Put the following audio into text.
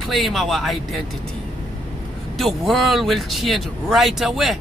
Claim our identity. The world will change right away.